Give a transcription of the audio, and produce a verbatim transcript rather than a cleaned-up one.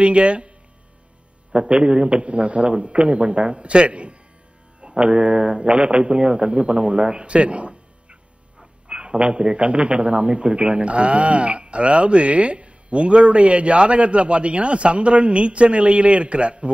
நீங்க sir third வரைக்கும் படிச்சிருந்தேன் sir, அப்புறம் டிஸ்கன்டினியூ பண்ணிட்டேன். சரி. அது எவ்வளோ ட்ரை பண்ணி அதை கண்டினியூ பண்ண முடியல. சரி. அதான் சரி, கண்டினியூ பண்ணுறதுன அமைப்பு இருக்குதா என்னன்னு சொல்லிட்டு. ஆ, அதாவது உங்களுடைய ஜாதகத்துல பாத்தீங்கன்னா சந்திரன் நீச்ச நிலையிலே இருக்கிறார்.